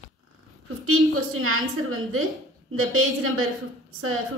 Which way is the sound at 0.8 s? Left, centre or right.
Right.